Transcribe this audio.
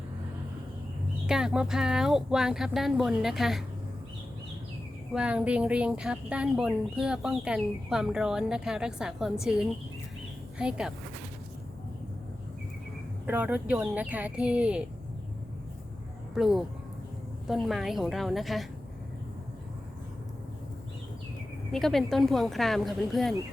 กากมะพร้าววางทับด้านบนนะคะ วางเรียงทับด้านบนเพื่อป้องกันความร้อนนะคะ รักษาความชื้น ให้กับ ล้อรถยนต์นะคะที่ ปลูก ต้นไม้ของเรานะคะ นี่ก็เป็นต้นพวงครามค่ะเพื่อนๆ